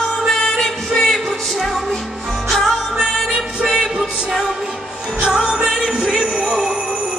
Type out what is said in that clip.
How many people tell me? How many people tell me? How many people?